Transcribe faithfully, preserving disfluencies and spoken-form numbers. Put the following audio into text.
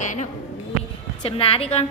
Cái nào. Ui, chấm lá đi con.